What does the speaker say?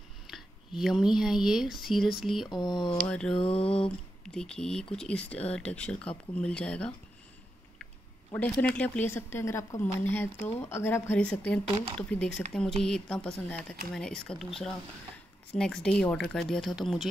Yummy है ये seriously. और देखिए ये कुछ इस टेक्सचर का आपको मिल जाएगा और डेफिनेटली आप ले सकते हैं अगर आपका मन है तो, अगर आप ख़रीद सकते हैं तो फिर देख सकते हैं। मुझे ये इतना पसंद आया था कि मैंने इसका दूसरा नेक्स्ट डे ही ऑर्डर कर दिया था। तो मुझे।